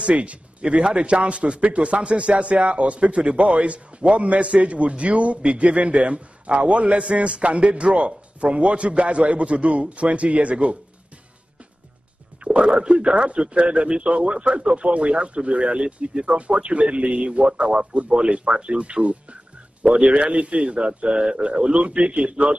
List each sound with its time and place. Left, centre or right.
0.0 s a man's voice: right
1.6 s a man's voice: right
12.5 s a man's voice: right
15.0 s a man's voice: right